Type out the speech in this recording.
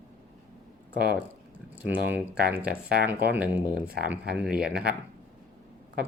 ก็จำนวนการจัดสร้างก็ 13,000 เหรียญนะครับ ก็